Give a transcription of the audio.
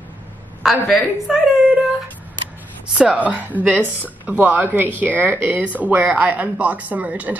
I'm very excited. So this vlog right here is where I unbox the merch and